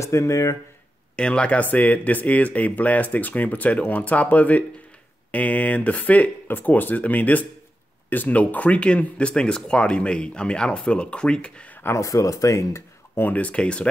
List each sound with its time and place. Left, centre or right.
0.0 s speech: left
1.1 s speech: centre
11.8 s speech: left
13.2 s speech: centre